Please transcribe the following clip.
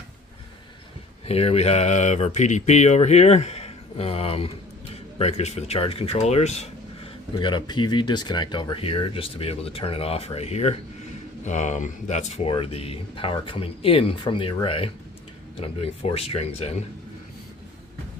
Here we have our PDP over here, breakers for the charge controllers. We got a PV disconnect over here just to be able to turn it off right here. That's for the power coming in from the array, and I'm doing 4 strings in.